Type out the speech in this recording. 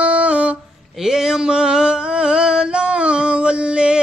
ایہہ عملاں ولے۔